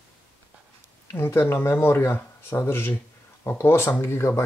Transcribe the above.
Interna memorija sadrži oko 8 GB.